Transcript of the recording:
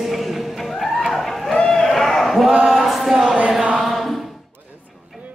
What's going on?